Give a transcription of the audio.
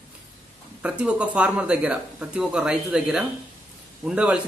ప్రతి ఒక్క ఫార్మర్ దగ్గర, ప్రతి ఒక్క రైతు దగ్గర ఉండవలసిన.